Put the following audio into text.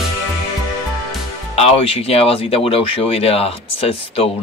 Ahoj všichni, já vás vítám u dalšího videa cestou.